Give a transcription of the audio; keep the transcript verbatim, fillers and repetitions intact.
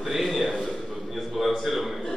Трение, вот этот вот несбалансированный.